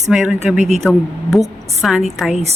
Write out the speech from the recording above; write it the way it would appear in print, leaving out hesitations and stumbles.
Meron kami ditong book sanitizer.